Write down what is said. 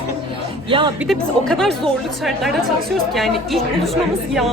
Ya bir de biz o kadar zorlu şartlarda çalışıyoruz ki yani ilk buluşmamız.